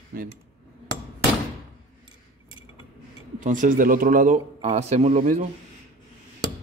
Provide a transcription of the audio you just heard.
Miren. Entonces del otro lado hacemos lo mismo.